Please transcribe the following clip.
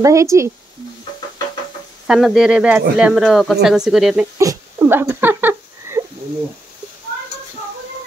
ହେଇଛି। ସାନ ଦିଅରେ ଏବେ ଆସିଲେ ଆମର କଷାକଷି କରିବା ପାଇଁ ବାବା।